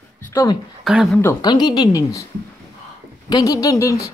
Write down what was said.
Stormy, go open the door. Go and get Dindins. Go and get Dindins.